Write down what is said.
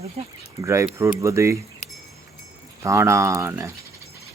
Dry fruit બધી, ધાણા ને.